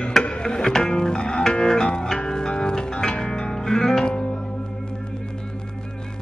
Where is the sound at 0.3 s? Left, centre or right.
Left.